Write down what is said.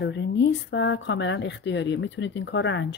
نیست و کاملا اختیاریه، می‌تونید این کار رو انجام.